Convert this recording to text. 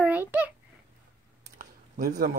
Right there. Leave them.